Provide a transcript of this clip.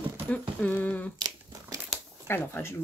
Alors, je